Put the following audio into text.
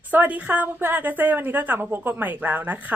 สวัสดีค่ะเพื่อนๆอากาเซ่วันนี้ก็กลับมาพบกับใหม่อีกแล้วนะคะ